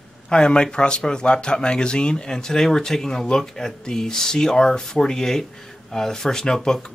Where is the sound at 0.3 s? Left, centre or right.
Centre.